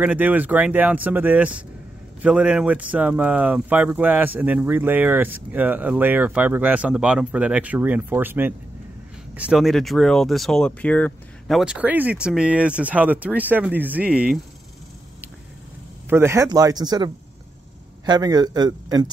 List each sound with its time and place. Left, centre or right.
0.0 s speech: centre
16.1 s speech: centre